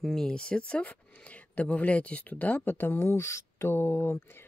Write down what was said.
Месяцев. Добавляйтесь туда, потому что